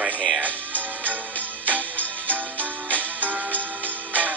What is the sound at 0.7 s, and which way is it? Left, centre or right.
Music, right.